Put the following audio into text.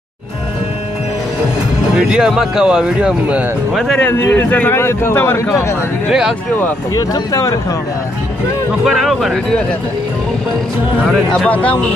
ویډیو مه کوه، ویډیو. ودرې، ویډیو زه دغه یوټیوب ته ورکوم. لږ عکس دې واخله. یوټیوب ته ورکوم. وګوره وګوره. ابا.